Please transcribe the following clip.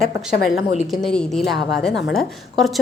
പക്ഷെ വെള്ളം ഒലിക്കുന്ന രീതിയിലാവാതെ നമ്മൾ കുറച്ച്.